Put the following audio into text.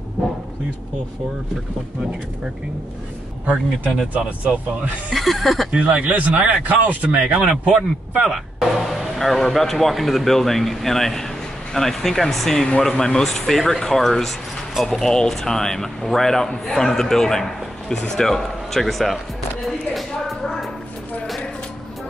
Please pull forward for complimentary parking. Parking attendant's on his cell phone. He's like, listen, I got calls to make. I'm an important fella. All right, we're about to walk into the building, and I think I'm seeing one of my most favorite cars of all time right out in front of the building. This is dope. Check this out.